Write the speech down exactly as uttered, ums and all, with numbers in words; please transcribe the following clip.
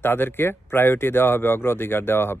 তাদেরকে প্রায়োরিটি দেওয়া হবে, অগ্রাধিকার দেওয়া হবে।